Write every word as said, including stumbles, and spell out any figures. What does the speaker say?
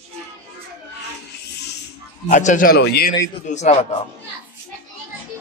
अच्छा चलो, ये नहीं तो दूसरा बताओ।